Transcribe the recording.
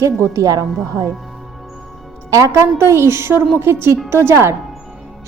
গতি আরম্ভ হয়। একান্তই ঈশ্বরমুখী চিত্ত যার,